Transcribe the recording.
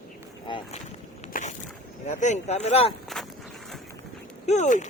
Ah. Tingnan natin, camera. Uy!